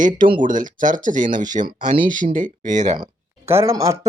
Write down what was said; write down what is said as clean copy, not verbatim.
ഏറ്റവും കൂടുതൽ ചർച്ച ചെയ്യുന്ന വിഷയം അനീഷിന്റെ പേരാണ്. കാരണം അത്ര